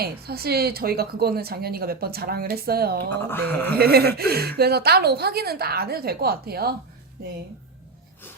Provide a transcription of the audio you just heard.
사실 저희가 그거는 장현이가 몇 번 자랑을 했어요. 네. 그래서 따로 확인은 딱 안 해도 될 것 같아요. 네.